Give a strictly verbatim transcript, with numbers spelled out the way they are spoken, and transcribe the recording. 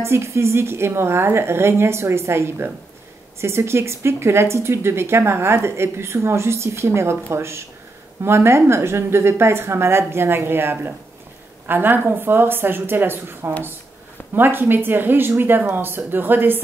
Fatigue physique et morale régnait sur les Sahibs. C'est ce qui explique que l'attitude de mes camarades ait pu souvent justifier mes reproches. Moi-même, je ne devais pas être un malade bien agréable. À l'inconfort s'ajoutait la souffrance. Moi qui m'étais réjoui d'avance de redescendre.